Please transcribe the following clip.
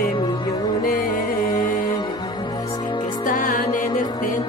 Millones que están en el centro.